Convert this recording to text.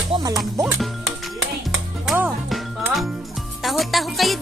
Oh, malambot. Oh. Taho-taho kayo.